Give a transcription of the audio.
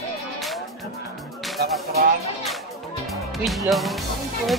Wait lang.